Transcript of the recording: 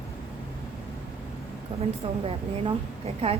ก็เป็นทรงแบบนี้เนาะคล้ายๆ